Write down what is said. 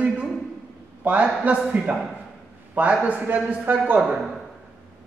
To pi plus theta. Pi plus theta means third quadrant.